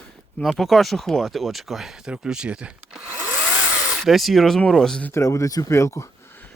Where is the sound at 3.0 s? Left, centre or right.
Right.